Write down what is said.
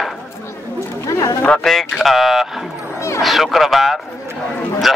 प्रत्येक शुक्रबार।